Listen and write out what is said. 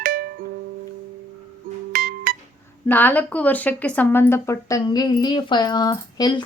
4 ವರ್ಷಕ್ಕೆ ಸಂಬಂಧಪಟ್ಟಂಗೆ ಇಲ್ಲಿ ಹೆಲ್ತ್.